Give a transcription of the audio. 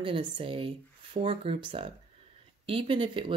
I'm going to say 4 groups of. Even if it